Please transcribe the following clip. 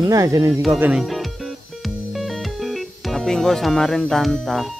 Nah, jane jika kene. Tapi engko samarin tanta.